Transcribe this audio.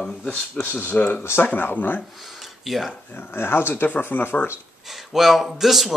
This is the second album, right? Yeah. Yeah. And how's it different from the first? Well, this